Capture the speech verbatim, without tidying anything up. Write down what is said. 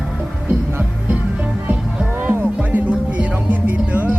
นะ โอ้ค่อยได้ลุ้นผีน้องยินดีเด้อ